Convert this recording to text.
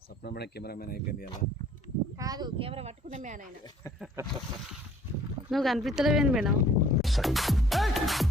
స్వప్న madam cameraman అయిపోయింది అలా. కాదు, కెమెరా పట్టుకున్న మ్యాన్ ఆయన. నువ్వు కనిపించలేవేంది మేడం?